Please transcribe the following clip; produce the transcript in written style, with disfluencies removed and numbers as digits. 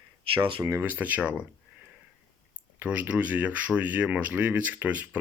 Часу не вистачало. Тож, друзі, якщо є можливість, хтось.